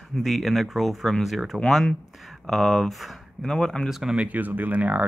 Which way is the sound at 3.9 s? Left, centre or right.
Centre.